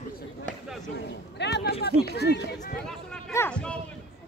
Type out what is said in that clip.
Fugi, fugi! Da.